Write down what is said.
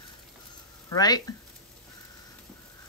Right?